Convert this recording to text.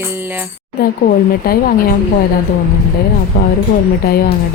ഇല്ല. ഇതാ കോൽമിഠായി വാങ്ങിയാൻ പോയതാന്ന് തോന്നുന്നുണ്ട്. അപ്പോൾ അവർ കോൽമിഠായി വാങ്ങട്ടെ.